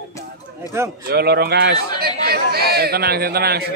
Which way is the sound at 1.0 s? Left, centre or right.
Right.